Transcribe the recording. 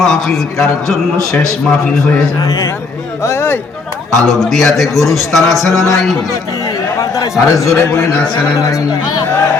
মাহফিল কার জন্য শেষ মাহফিল হয়ে যায়? আলোক দিয়াতে গোরস্থান আছে না নাই? আরে জোরে বলেন, আছে না নাই?